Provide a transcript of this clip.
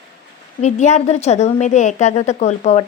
విద్యార్థులు చదువు మీద ఏకాగ్రత కోల్పోవటం.